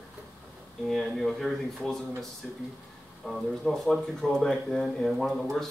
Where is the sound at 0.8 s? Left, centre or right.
Centre.